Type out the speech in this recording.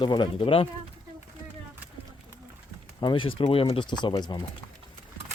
Zadowoleni, dobra? A my się spróbujemy dostosować z mamą.